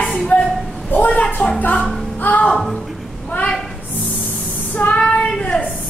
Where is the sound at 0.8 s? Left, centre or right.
Left.